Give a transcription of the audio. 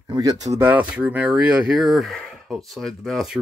And we get to the bathroom area here. Outside the bathroom.